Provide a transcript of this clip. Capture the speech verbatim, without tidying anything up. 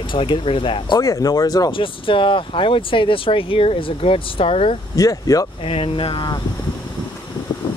Until I get rid of that. Oh yeah, no worries at all. Just, uh, I would say this right here is a good starter. Yeah, yep. And uh,